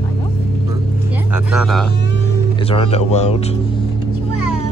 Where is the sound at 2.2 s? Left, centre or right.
Centre.